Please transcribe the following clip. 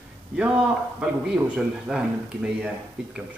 Ja välgukiirusel lähenebki meie pitkemps.